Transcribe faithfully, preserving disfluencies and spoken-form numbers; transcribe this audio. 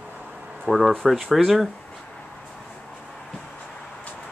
Four-door fridge freezer.